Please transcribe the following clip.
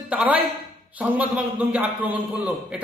তারাই সংবাদ মাধ্যমকে আক্রমণ করলো। এটা।